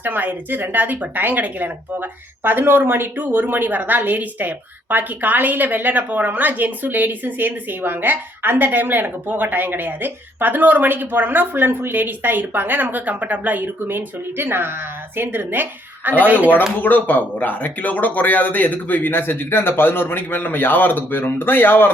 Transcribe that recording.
கஷ்டமாயிருச்சு. ரெண்டாவது இப்போ டைம் கிடைக்கல எனக்கு போக. 11 மணி டு 1 மணி வரதா லேடிஸ் டைம். பாக்கி காலையில் வெள்ளனை போனோம்னா ஜென்ஸும் லேடிஸும் சேர்ந்து செய்வாங்க. அந்த டைம்ல எனக்கு போக டைம் கிடையாது. 11 மணிக்கு போனோம்னா full and full ladies தான் இருப்பாங்க, நமக்கு கம்ஃபர்டபுளாக இருக்குமேன்னு சொல்லிட்டு நான் சேர்ந்துருந்தேன். அந்த அதாவது உடம்பு கூட ஒரு அரை கிலோ கூட குறையாததை எதுக்கு போய் வீணா செஞ்சுக்கிட்டு அந்த 11 மணிக்கு மேல நம்ம வியாபாரத்துக்கு போயிடும்னு தான் வியாபாரம்.